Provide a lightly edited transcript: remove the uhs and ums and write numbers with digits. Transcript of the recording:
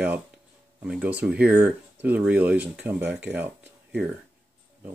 Out. I mean, go through here, through the relays, and come back out here.